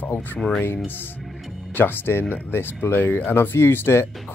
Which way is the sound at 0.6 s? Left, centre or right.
Left.